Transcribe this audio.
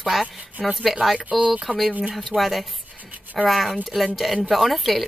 Wear, and I was a bit like, oh, can't believe I'm gonna have to wear this around London, but honestly it